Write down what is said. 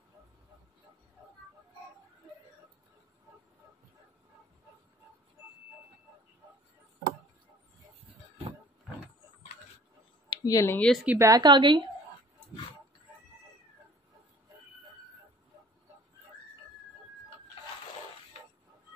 ये लें, ये इसकी बैक आ गई।